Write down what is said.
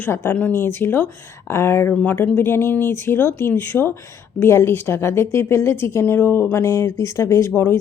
57 নিয়েছিল, আর মটন বিরিয়ানি নিয়েছিল 342 টাকা। দেখতেই পেলে চিকেনেরও মানে পিসটা বেশ বড়ই।